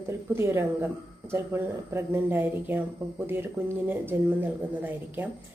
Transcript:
പുതിയൊരു അംഗം, ചിലപ്പോൾ പ്രഗ്നന്റ് ആയിരിക്കാം, പുതിയൊരു കുഞ്ഞിന് ജന്മം നൽകുന്നതായിരിക്കാം.